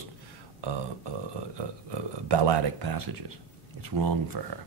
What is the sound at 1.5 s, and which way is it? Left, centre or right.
Speech, right.